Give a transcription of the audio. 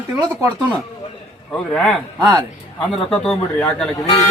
ತಿಂಗಳದ್ ಕೊಡ್ತುನು. ಹೌದ್ರಾ? ಹಾ ರೀ. ಅಂದ್ರ ರೊಕ್ಕ ತಗೊಂಡ್ಬಿಡ್ರಿ, ಯಾಕಲ್ಲ.